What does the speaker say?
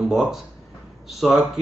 Box, só que